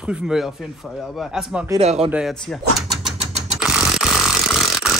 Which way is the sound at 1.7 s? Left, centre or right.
Right.